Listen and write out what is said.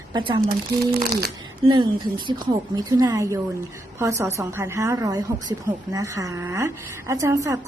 ประจำวันที่ 1 ถึง 16 มิถุนายน พศ 2566 นะคะ อาจารย์ฝาก